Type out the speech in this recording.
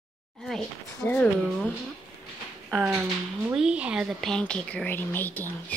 Alright, so we have the pancake already making.